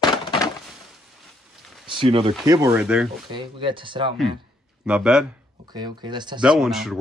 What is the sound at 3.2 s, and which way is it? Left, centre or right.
Speech, centre.